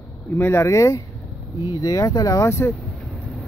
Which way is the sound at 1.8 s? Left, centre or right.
Left.